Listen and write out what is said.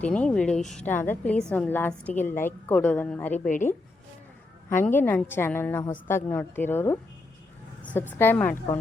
Video ಇಷ್ಟ ಆದರೆ please ಒಂದು ಲಾಸ್ಟಿಗೆ ಲೈಕ್ ಕೊಡೋದನ್ನು ಮರಿಬೇಡಿ. ಹಾಗೆ ನನ್ನ ಚಾನಲ್ನ ಹೊಸದಾಗಿ ನೋಡ್ತಿರೋರು ಸಬ್ಸ್ಕ್ರೈಬ್ ಮಾಡ್ಕೊಂಡು.